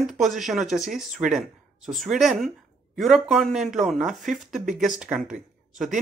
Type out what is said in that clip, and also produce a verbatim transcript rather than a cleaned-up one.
Position వచ్చేసి Sweden. So Sweden Europe కాంటినెంట్లో ఉన్న fifth biggest country. So దీని